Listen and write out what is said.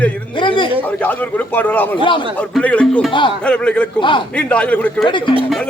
இருந்து அவருக்கு யாதொரு குறைபாடு வராமல் அவர் பிள்ளைகளுக்கும் பேர பிள்ளைகளுக்கும் நீண்ட ஆயுள் கொடுக்க வேண்டும்.